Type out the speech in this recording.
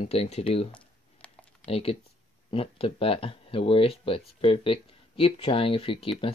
Thing to do. Like, it's not the worst, but it's perfect. Keep trying if you keep messing.